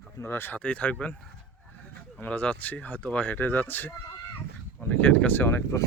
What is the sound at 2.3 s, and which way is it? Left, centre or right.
Speech, centre.